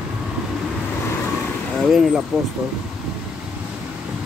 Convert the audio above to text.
Allá viene el apóstol.